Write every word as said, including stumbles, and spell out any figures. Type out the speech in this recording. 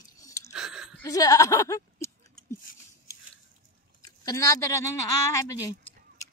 Kanadara nang na ah hai ba.